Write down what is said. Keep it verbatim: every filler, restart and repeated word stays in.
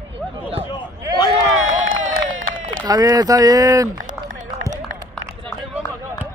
Está bien, está bien.